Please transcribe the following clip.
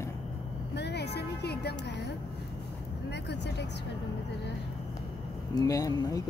मतलब ऐसा नहीं कि एकदम गायब, मैं खुद से टेक्स्ट कर दूँगी तुझे। मैं नहीं।